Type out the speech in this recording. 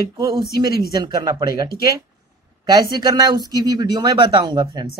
को उसी में रिवीजन करना पड़ेगा, ठीक है। कैसे करना है उसकी भी वीडियो मैं बताऊंगा फ्रेंड्स।